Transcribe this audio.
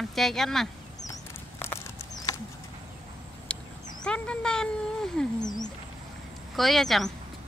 ចេកអត់មកតែនតែនតែនគួយអញ្ចឹង។